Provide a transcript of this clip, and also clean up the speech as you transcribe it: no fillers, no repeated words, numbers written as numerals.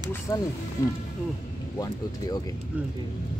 उस छ नि। 1 2 3, okay.